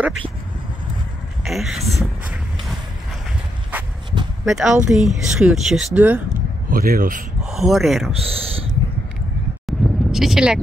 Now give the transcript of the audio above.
Dorpje. Echt. Met al die schuurtjes, de Horreros. Horreros. Zit je lekker?